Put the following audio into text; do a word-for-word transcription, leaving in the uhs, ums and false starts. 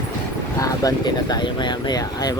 Aabante na tayo maya maya. Ay,